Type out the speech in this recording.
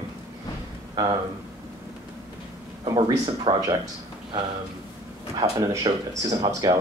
A more recent project happened in a show at Susan Hobbs Gallery.